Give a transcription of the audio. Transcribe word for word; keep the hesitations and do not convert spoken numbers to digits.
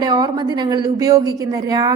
ഓർമ്മ ദിനങ്ങളിൽ ഉപയോഗിക്കുന്ന.